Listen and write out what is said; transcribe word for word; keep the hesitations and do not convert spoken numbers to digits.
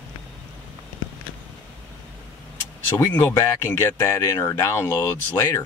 So we can go back and get that in our downloads later.